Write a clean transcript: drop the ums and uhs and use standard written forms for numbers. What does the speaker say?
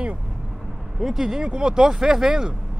Um quilinho com o motor fervendo.